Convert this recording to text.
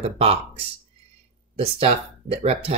The box, the stuff that